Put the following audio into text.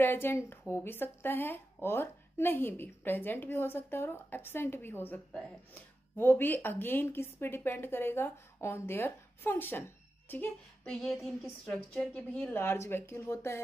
Present हो भी सकता है और नहीं भी, प्रेजेंट भी हो सकता है और एब्सेंट भी हो सकता है। वो भी अगेन किस पे डिपेंड करेगा, on their function. ठीक है, तो ये थी इनकी स्ट्रक्चर की भी लार्ज वैक्यूल होता है।